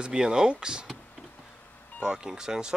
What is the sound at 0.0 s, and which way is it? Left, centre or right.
Speech, centre.